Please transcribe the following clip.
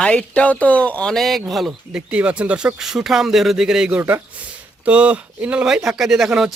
হাইটটাও তো অনেক ভালো, দেখতেই পাচ্ছেন দর্শক, সুঠাম দেহের দিকের এই গরুটা। তো ইন্নাল ভাই ধাক্কা দিয়ে দেখানো হচ্ছে।